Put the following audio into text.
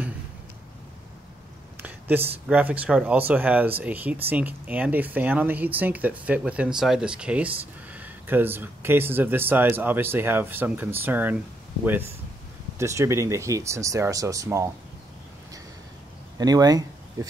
This graphics card also has a heatsink and a fan on the heatsink that fit within inside this case, because cases of this size obviously have some concern with distributing the heat since they are so small. Anyway, if